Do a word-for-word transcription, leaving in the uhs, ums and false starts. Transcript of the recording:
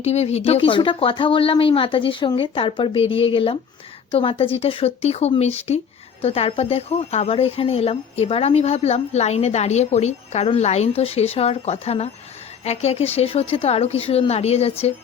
ইউটিউবে ভিডিও কিছুটা কথা বললাম এই মাতাজির সঙ্গে, তারপর বেরিয়ে গেলাম। তো মাতাজিটা সত্যিই খুব মিষ্টি। তো তারপর দেখো আবারও এখানে এলাম। এবার আমি ভাবলাম লাইনে দাঁড়িয়ে পড়ি, কারণ লাইন তো শেষ হওয়ার কথা না, একে একে শেষ হচ্ছে, তো আরও কিছুজন দাঁড়িয়ে যাচ্ছে।